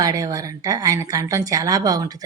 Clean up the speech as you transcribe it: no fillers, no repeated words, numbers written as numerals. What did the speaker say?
పాడేవారంట. ఆయన కంఠం చాలా బాగుంటుంది.